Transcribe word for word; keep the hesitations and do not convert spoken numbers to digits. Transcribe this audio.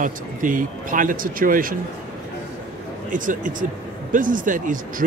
The pilot situation. It's a, it's a business that is driven.